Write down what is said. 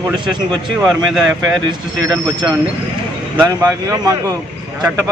Police స్టేషన్కి వచ్చి వారి మీద ఎఫ్ఐఆర్ రిజిస్టర్ చేయడానికి వచ్చామండి. దాని భాగంగా మాకు చట్ట